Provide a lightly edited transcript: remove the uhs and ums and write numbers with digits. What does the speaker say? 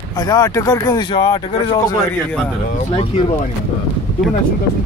اچھا، ٹِکر کٔمِس چھُ؟ آ، ٹِکر is also very, yeah. It's like Kheer Bhawani Mandir. دوٚپُن، اَسہِ چھُنہٕ گژھُن۔